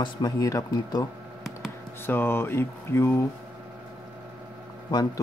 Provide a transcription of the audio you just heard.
Mas mahirap nito. So if you want to